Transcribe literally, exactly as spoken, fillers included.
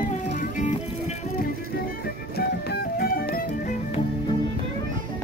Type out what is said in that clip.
(no speech)